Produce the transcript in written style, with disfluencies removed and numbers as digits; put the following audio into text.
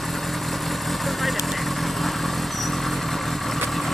ないですね。